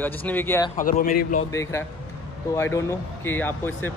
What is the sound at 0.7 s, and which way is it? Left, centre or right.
Speech, left.